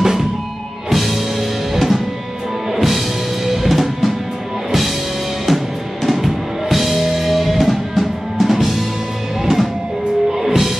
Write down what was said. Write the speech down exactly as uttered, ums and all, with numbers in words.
(no speech)